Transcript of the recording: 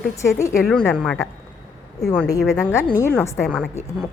ఇచ్చేది ఎల్లుండి అనమాట. ఇదిగోండి ఈ విధంగా నీళ్ళు వస్తాయి మనకి.